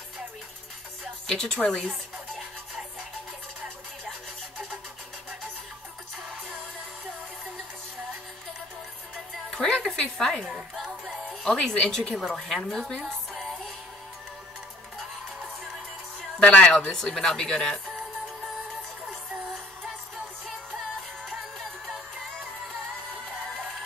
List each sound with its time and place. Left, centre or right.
1.2 s a woman's voice: centre
9.6 s music: centre
10.1 s speech: centre
10.4 s a sound: centre
11.2 s speech: centre
13.0 s music: centre
16.3 s speech: centre